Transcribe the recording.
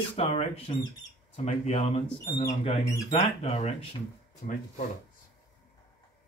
Direction to make the elements, and then I'm going in that direction to make the products.